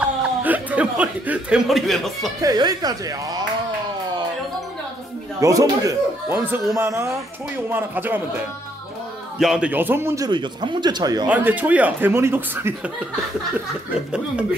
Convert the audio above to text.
대머리 왜 넣었어? 오케이, 여기까지. 아. 6문제 맞췄습니다. 6문제. 원승 5만원, 초이 5만원 가져가면 돼. 야, 근데 6문제로 이겼어. 한 문제 차이야. 아, 근데 초이야. 대머리 독수리야. 어렸는데.